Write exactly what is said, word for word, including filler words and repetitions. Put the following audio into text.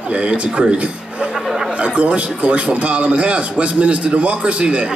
Yeah, it's a creek. Of course, of course, from Parliament House, Westminster Democracy there.